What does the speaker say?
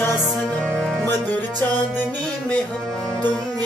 सनम मधुर चांदनी में हम तुम।